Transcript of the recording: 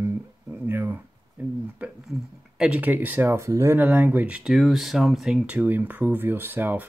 You know, educate yourself, learn a language, do something to improve yourself.